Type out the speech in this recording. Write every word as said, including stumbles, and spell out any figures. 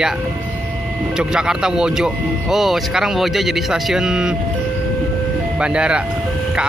Ya, Yogyakarta Wojo. Oh, sekarang Wojo jadi stasiun bandara. K.